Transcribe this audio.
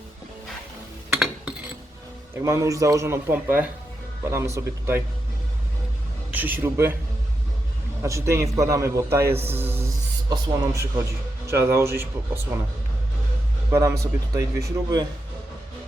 Jak mamy już założoną pompę, wkładamy sobie tutaj trzy śruby. Znaczy tej nie wkładamy, bo ta jest z osłoną przychodzi. Trzeba założyć osłonę. Wkładamy sobie tutaj dwie śruby.